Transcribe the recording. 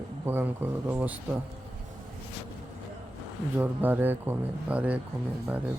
ভয়ঙ্কর অবস্থা। জ্বর বাড়ে কমে, বাড়ে কমে, বাড়ে।